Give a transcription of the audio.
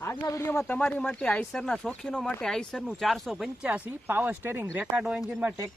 આજના વિડીયોમાં તમારી માટે આઈસરના શોખીનો માટે આઈસરનું 485 પાવર સ્ટેરિંગ રેકાર્ડો એન્જિનમાં.